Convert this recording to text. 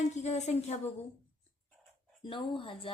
आणखी संख्या बघू. 9.